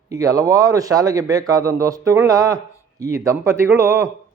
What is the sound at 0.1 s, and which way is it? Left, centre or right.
Speech, centre.